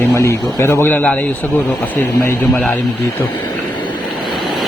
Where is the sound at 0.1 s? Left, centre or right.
Left.